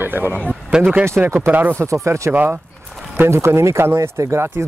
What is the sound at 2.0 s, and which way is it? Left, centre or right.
Speech, right.